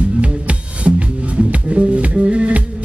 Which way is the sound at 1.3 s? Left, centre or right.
Right.